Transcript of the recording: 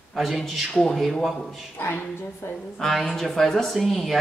A gente escorrer o arroz. A Índia faz assim. A Índia faz assim.